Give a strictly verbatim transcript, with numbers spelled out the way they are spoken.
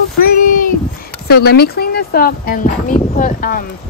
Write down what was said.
Pretty. So let me clean this up and let me put um.